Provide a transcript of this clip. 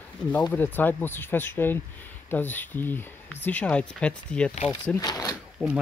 Im Laufe der Zeit musste ich feststellen, dass ich die Sicherheitspads, die hier drauf sind, um